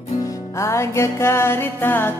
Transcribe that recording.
Aga karita.